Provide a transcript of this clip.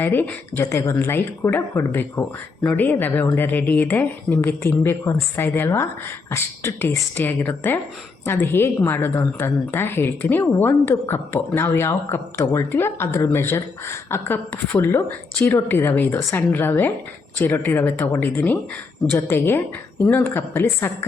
ಇರಿ, ಜೊತೆಗೊಂದು ಲೈಕ್ ಕೂಡ ಕೊಡಬೇಕು. ನೋಡಿ, ರವೆ ಉಂಡೆ ರೆಡಿ ಇದೆ. ನಿಮಗೆ ತಿನ್ನಬೇಕು ಅನಿಸ್ತಾ ಇದೆ ಅಲ್ವಾ? ಅಷ್ಟು ಟೇಸ್ಟಿಯಾಗಿರುತ್ತೆ. ಅದು ಹೇಗೆ ಮಾಡೋದು ಅಂತಂತ ಹೇಳ್ತೀನಿ. ಒಂದು ಕಪ್ಪು, ನಾವು ಯಾವ ಕಪ್ ತೊಗೊಳ್ತೀವಿ ಅದ್ರ ಮೆಷರ್, ಆ ಕಪ್ ಫುಲ್ಲು ಚಿರೋಟಿ ರವೆ. ಇದು ಸಣ್ಣ ರವೆ, ಚಿರೋಟಿ ರವೆ ತೊಗೊಂಡಿದ್ದೀನಿ. ಜೊತೆಗೆ ಇನ್ನೊಂದು ಕಪ್ಪಲ್ಲಿ ಸಕ್ಕರೆ.